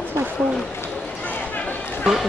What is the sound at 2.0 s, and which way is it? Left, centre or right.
Run, centre.